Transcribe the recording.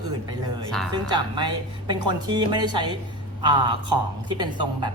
อื่นไปเลย ใช่ ซึ่งจะไม่เป็นคนที่ไม่ได้ใช้ของที่เป็นทรงแบบ